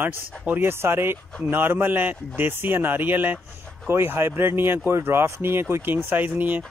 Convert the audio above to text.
और ये सारे नॉर्मल हैं, देसी नारियल हैं, कोई हाइब्रिड नहीं है, कोई ड्वार्फ नहीं है, कोई किंग साइज़ नहीं है।